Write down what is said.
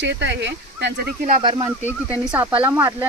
शेत आहे, त्यांचे देखील आभार मानते की त्यांनी सापाला मारलं.